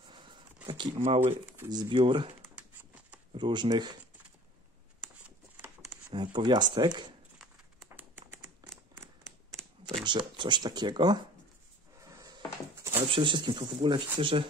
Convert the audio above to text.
Taki mały zbiór różnych powiastek. Także coś takiego. Ale przede wszystkim tu w ogóle widzę, że